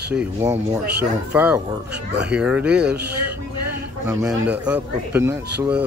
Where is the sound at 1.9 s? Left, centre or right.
Right.